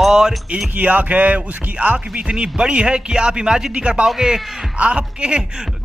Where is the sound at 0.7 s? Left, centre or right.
Right.